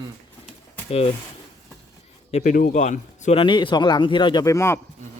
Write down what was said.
เออ เดี๋ยวไปดูก่อน ส่วนอันนี้สองหลังที่เราจะไปมอบ